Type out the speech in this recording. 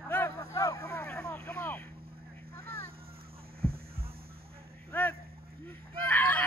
Let's go. Come on, come on, come on. Come on. Let's.